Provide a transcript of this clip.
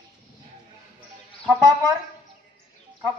ખભા પર.